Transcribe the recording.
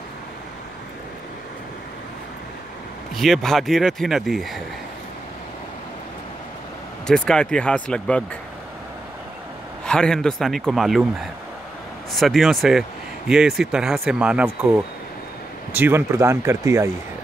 ये भागीरथी नदी है जिसका इतिहास लगभग हर हिंदुस्तानी को मालूम है। सदियों से ये इसी तरह से मानव को जीवन प्रदान करती आई है।